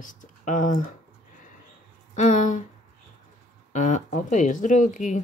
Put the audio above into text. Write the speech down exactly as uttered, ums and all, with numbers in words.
Jest A, A, A, o, to jest drugi.